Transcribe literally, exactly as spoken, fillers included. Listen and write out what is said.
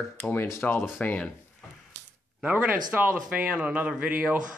When we install the fan. Now we're gonna install the fan on another video.